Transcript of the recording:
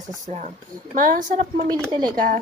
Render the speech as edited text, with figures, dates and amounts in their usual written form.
Lang. Masarap mamili talaga.